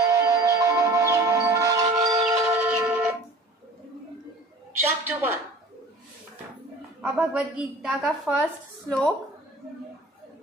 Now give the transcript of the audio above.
Chapter 1. और भगवत गीता का first श्लोक।